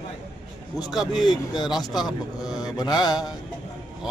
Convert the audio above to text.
उसका भी एक रास्ता बनाया।